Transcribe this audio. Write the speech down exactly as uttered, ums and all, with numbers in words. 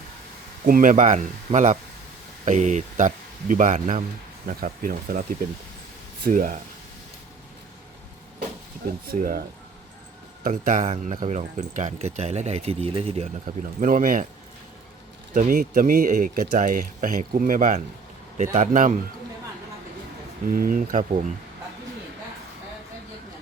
กลุ่มแม่บ้านมารับไปตัดอยู่บ้านนำนะครับ พี่น้องสำหรับที่เป็นเสื้อ ที่เป็นเสื้อต่างๆนะครับพี่น้องเป็นการกระจายรายได้ที่ดีเลยทีเดียวนะครับ พี่น้องแม่นว่าแม่ จะมีจะมีเอ่อกระจายไปให้กลุ่มแม่บ้านไปตัดนำอืมครับผม ตัดที่นี่ก็ก็เย็บเนี่ย